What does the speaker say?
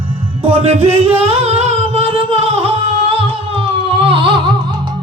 বলবি আমার।